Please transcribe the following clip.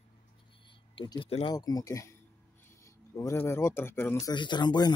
Que aquí a este lado como que logré ver otras, pero no sé si estarán buenas.